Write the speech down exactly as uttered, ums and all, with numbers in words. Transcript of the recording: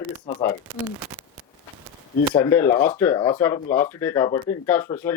ఇస్తున్నా సారీ. ఈ Sunday last, ఆషాఢం last day కాబట్టి ఇంకా స్పెషల్.